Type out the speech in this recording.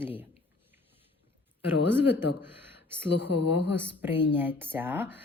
Розвиток слухового сприйняття.